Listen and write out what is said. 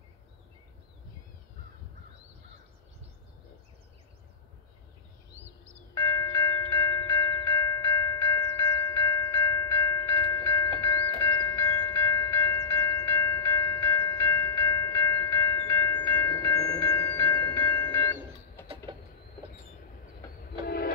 (no speech)